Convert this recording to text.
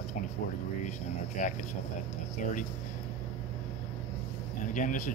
24 degrees, and our jacket's up at 30. And again, this is